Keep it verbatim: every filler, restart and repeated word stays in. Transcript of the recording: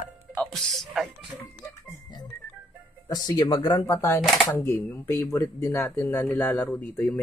Oops. Ay, sorry. Yan. Yan. Tapos sige, mag-run pa tayo ng isang game. Yung favorite din natin na nilalaro dito, yung